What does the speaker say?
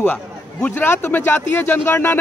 हुआ। गुजरात में जातीय जनगणना।